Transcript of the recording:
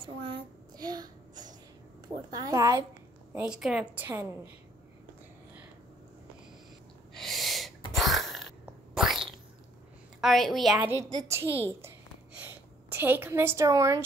1, 2, 4, 5. 5. Now he's gonna have 10. All right, we added the teeth. Take Mr. Orange.